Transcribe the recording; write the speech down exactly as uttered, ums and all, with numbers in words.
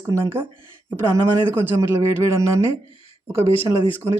చేసుకున్నాక ఇప్పుడు అన్నం అనేది కొంచెం ఇట్లా వేడి వేడి అన్నాన్ని ఒక బేషన్లో తీసుకొని.